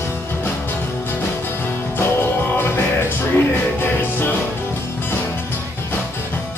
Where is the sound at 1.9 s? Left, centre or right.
Left.